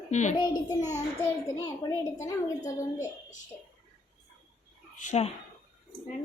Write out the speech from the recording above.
ಕೊಡೆ ಹಿಡಿತಾನೆ ಅಂತ ಹೇಳ್ತೇನೆ, ಕೊಡೆ ಹಿಡಿತಾನೆ, ಮುಗೀತದೊಂದೇ ಅಷ್ಟೇ. ಶಾ.